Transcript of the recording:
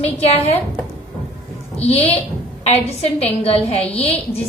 में क्या है, ये एडजेसेंट एंगल है, ये।